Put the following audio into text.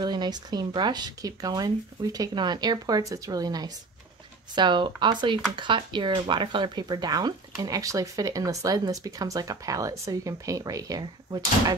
Really nice clean brush. Keep going. We've taken on airports. It's really nice. So also you can cut your watercolor paper down and actually fit it in the sled, and this becomes like a palette, so you can paint right here, which I've